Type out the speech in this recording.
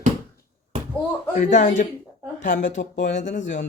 O öyle Daha önce değil. pembe topla oynadınız ya.